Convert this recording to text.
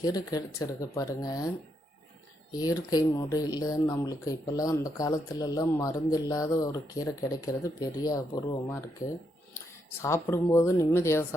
கீரை கிடச்சிருக்கு பாருங்கள். இயற்கை முறையில் நம்மளுக்கு இப்போல்லாம் அந்த காலத்துலலாம் மருந்து இல்லாத ஒரு கீரை கிடைக்கிறது பெரிய அபூர்வமாக இருக்குது. சாப்பிடும்போது நிம்மதியாக.